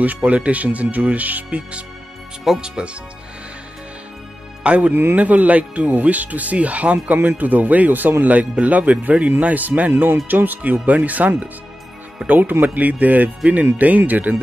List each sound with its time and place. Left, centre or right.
0.0 s speech: right
4.6 s speech: right